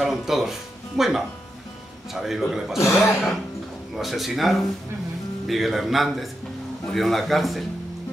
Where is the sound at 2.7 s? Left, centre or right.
Left.